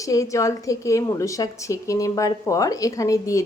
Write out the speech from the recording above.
সেই জল থেকে মূলো শাক ছেঁকে নেবার পর এখানে দিয়ে